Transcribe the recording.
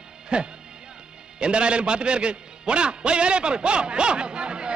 എന്തായാലും பார்த்துட்டே இருக்கு. போடா, போய் வேலையை பாரு, போ போ.